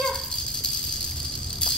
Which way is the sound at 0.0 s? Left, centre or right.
Centre.